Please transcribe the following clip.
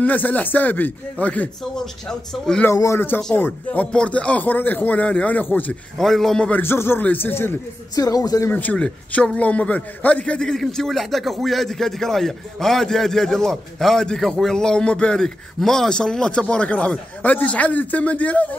الناس على حسابي. أكيد تصور واش كتعاود تصور؟ لا والو تقول apporter آخر الاخوان. هاني أنا خوتي، هاني اللهم بارك. جر جر لي، سير سير لي، سير غوت عليهم يمشيو ليه. شوف اللهم بارك. هذيك انت ولا حداك أخويا، هذيك راهي هذه الله، هذيك أخويا اللهم بارك ما شاء الله تبارك الرحمن. هذه شحال الثمن ديالها؟